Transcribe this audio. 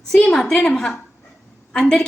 శ్రీ మాత్రే నమః. అందరికీ.